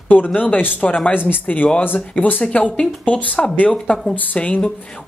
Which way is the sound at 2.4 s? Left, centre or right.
Left.